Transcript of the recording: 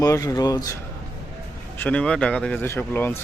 রোজ শনিবার ঢাকা থেকে যেসব লঞ্চ।